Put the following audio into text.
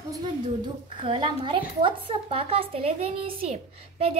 Spus lui Dudu că la mare pot săpa castele de nisip. Pe de